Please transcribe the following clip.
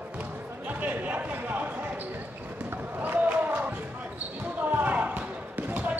Jacek, jak gra? Minuta! Minuta.